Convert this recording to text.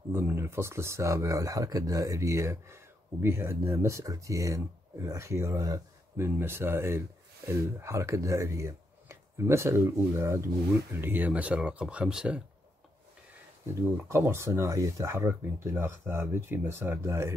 ضمن الفصل السابع الحركة الدائرية، وبها عندنا مسألتين الأخيرة من مسائل الحركة الدائرية. المسألة الأولى تقول، اللي هي مسألة رقم 5، تقول قمر صناعي يتحرك بانطلاق ثابت في مسار دائري.